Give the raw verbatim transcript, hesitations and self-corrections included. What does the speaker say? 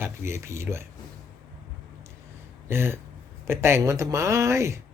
VIP ด้วย นะฮะไปแต่งมันทำไม